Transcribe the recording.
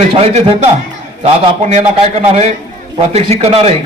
शाळेचेच आहेत ना, तर आज आपण यांना काय करणार आहे, प्रात्यक्षिक करणार आहे.